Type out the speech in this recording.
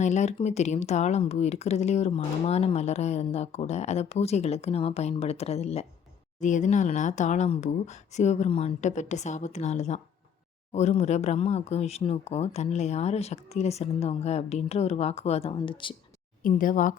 எல்லாருக்குமே தெரியும், தாழம்பூ இருக்கிறதுலே ஒரு மணமான மலராக இருந்தால் கூட அதை பூஜைகளுக்கு நம்ம பயன்படுத்துறதில்ல. இது எதனாலனா தாழம்பூ சிவபெருமான்கிட்ட பெற்ற சாபத்தினால தான். ஒரு முறை பிரம்மாவுக்கும் விஷ்ணுவுக்கும் தன்னில் யார் சக்தியில் சிறந்தவங்க அப்படின்ற ஒரு வாக்குவாதம் வந்துச்சு. இந்த வாக்கு.